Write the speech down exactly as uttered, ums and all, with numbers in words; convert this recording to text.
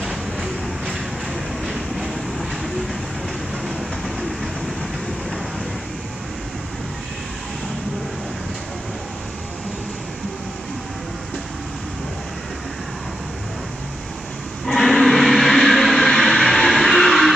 (no speech)